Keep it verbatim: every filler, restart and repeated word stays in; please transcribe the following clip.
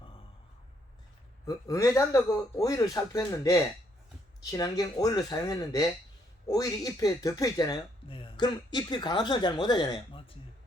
응- 응애잔도 그 오일을 살포했는데 친환경 오일을 사용했는데 오일이 잎에 덮여 있잖아요. 네. 그럼 잎이 광합성을 잘 못하잖아요. 맞지.